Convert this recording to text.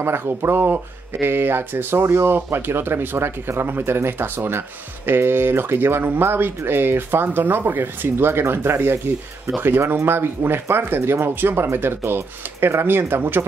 Cámaras GoPro, accesorios, cualquier otra emisora que querramos meter en esta zona. Los que llevan un Mavic, Phantom no, porque sin duda que no entraría aquí. Los que llevan un Mavic, un Spark, tendríamos opción para meter todo. Herramientas, muchos.